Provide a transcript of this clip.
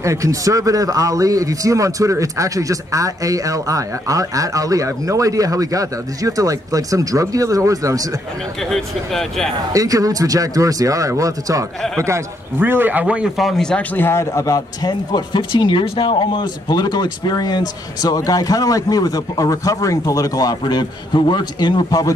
Conservative Ali. If you see him on Twitter, it's actually just at ALI, at Ali. I have no idea how he got that. Did you have to like some drug deal? Or was that? I'm in cahoots with Jack. In cahoots with Jack Dorsey. All right, we'll have to talk. But guys, really, I want you to follow him. He's actually had about 10, what, 15 years now almost political experience. So a guy kind of like me with a recovering political operative who worked in Republican